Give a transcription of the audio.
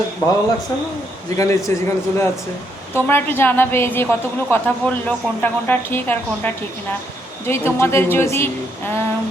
ভালো লাগছে না, যেখানে ইচ্ছে সেখানে চলে যাচ্ছে। তোমরা একটু জানাবে যে কতগুলো কথা বললো, কোনটা কোনটা ঠিক আর কোনটা ঠিক না। যদি তোমাদের আমি ঠিকই যদি বলেছি।